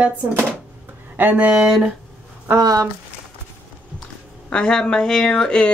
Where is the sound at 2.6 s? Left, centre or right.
Right.